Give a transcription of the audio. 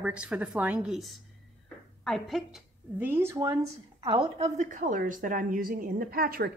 Fabrics for the Flying Geese. I picked these ones out of the colors that I'm using in the patchwork.